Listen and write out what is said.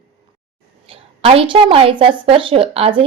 आईच्या मायेचा स्पर्श आजही.